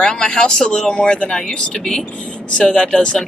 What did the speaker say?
Around my house a little more than I used to be, so that does sometimes.